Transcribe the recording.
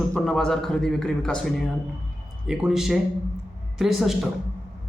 उत्पन्न बाजार खरेदी विक्री विकास विनियमन 1963.